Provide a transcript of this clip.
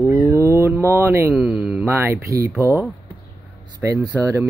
Good morning, my people. Spencer the